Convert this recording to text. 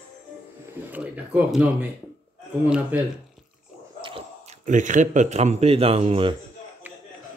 Oui, d'accord, non, mais comment on appelle? Les crêpes trempées dans.